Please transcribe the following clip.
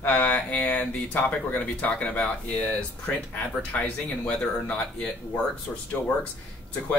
And the topic we're going to be talking about is print advertising and whether or not it works or still works. It's a question.